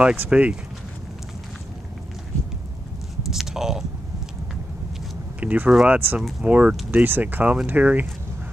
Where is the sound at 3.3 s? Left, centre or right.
Centre.